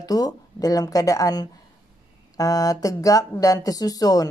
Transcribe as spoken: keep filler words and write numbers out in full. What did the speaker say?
Tu dalam keadaan uh, tegak dan tersusun.